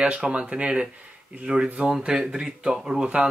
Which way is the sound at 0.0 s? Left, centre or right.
Right.